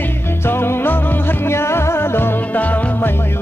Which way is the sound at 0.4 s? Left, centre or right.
Left.